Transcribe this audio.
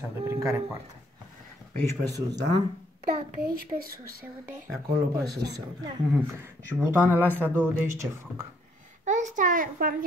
Se aude prin care parte? Pe aici pe sus, da? Da, pe aici pe sus se aude. Pe acolo pe sus se aude. Da. Și butoanele astea două de aici ce fac? Ăsta v-am